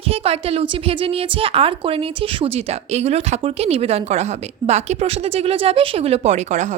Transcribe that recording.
খেয়ে কয়েকটা লুচি ভেজে নিয়েছে আর করে নিয়েছি সুজিটা। এগুলো ঠাকুরকে নিবেদন করা হবে। বাকি প্রসাদে যেগুলো যাবে সেগুলো পরে করা হবে।